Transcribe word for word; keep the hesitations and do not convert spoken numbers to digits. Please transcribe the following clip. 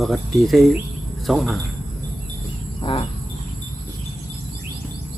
ก็ตีใส่สองห้า ค่ะ